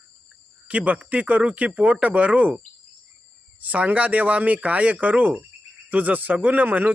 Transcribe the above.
की भक्ती करू की पोट भरू, सांगा देवा मी काय करू, तुझं सगुण म्हणू.